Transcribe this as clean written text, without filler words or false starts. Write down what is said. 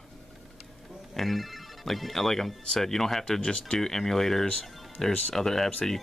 And like I said, you don't have to just do emulators. There's other apps that you